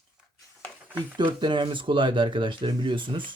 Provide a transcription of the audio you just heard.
İlk 4 denememiz kolaydı arkadaşlarım, biliyorsunuz.